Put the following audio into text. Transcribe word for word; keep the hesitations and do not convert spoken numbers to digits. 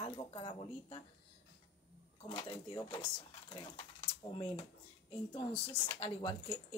Algo cada bolita, como treinta y dos pesos, creo, o menos. Entonces, al igual que